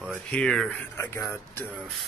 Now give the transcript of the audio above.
But here I got